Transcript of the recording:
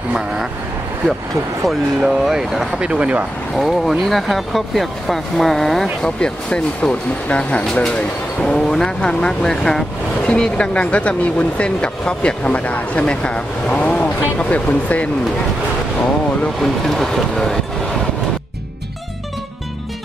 หมาเกือบทุกคนเลยเดี๋ยวเราเข้าไปดูกันดีกว่าโอ้นี่นะครับข้าวเปียกปากหมาข้าวเปียกเส้นสูตรมุกดาหารเลยโอ้น่าทานมากเลยครับที่นี่ดังๆก็จะมีวุ้นเส้นกับข้าวเปียกธรรมดาใช่ไหมครับอ๋อเป็นข้าวเปียกวุ้นเส้น โอ้ลวกวุ้นเส้นสดๆเลย